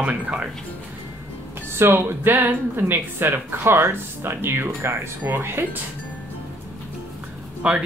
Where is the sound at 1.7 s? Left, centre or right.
Right.